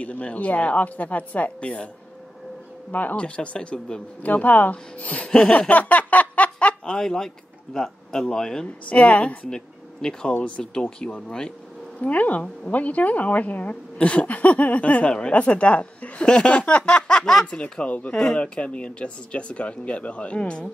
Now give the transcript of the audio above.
The males, right? Yeah, after they've had sex. Yeah. Right on. You have to have sex with them. Girl power. I like that alliance. I'm not into Nicole's the dorky one, right? Yeah. What are you doing over here? That's her, right? That's her dad. Not into Nicole, but Bella, Kemi, and Jessica I can get behind.